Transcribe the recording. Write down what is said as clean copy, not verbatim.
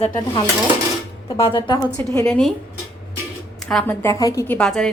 বাজারটা ঢালবো। তো বাজারটা হচ্ছে ঢেলে নিই আর আপনার দেখাই কী কী বাজারে।